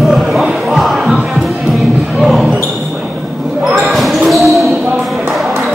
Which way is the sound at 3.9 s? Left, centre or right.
Centre.